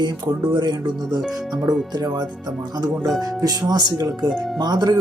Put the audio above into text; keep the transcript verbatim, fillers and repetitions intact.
കൊണ്ടുവരേണ്ടുന്നത് നമ്മുടെ ഉത്തരവാദിത്തമാണ്. അതുകൊണ്ട് വിശ്വാസികൾക്ക് മാതൃക.